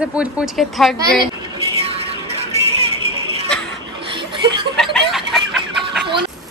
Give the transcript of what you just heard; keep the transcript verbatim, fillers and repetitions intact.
पूछ पूछ के थक गए।